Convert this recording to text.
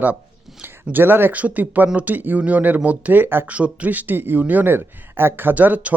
জেলার 153টি ইউনিয়নের মধ্যে 130টি ইউনিয়নের 1600।